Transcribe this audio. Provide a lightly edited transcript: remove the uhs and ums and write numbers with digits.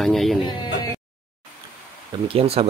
Ini. Demikian sahabat.